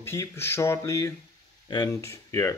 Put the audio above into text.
Peep shortly and yeah,